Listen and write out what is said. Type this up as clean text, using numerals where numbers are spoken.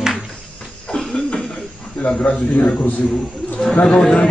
Que la grâce de Dieu repose sur vous.